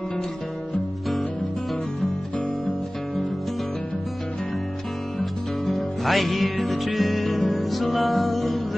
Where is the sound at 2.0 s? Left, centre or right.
Left.